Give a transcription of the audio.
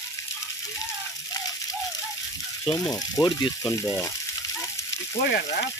సోము కోడి తీసుకొని పో. పోయారా?